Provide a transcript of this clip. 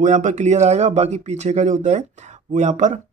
वो यहाँ पर क्लियर आएगा, बाकी पीछे का जो होता है वो यहाँ पर।